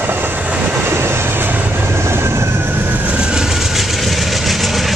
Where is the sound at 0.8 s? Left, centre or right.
Right.